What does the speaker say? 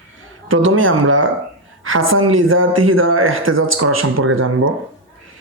প্রথমে আমরা হাসান লিজাতিহি দ্বারা ইহতিজাজ করা সম্পর্কে জানব।